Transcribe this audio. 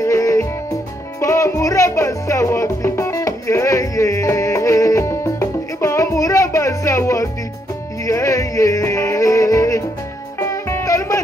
Bamura baza wapi? Yeye. Bamura baza wapi? Yeye. Kalma.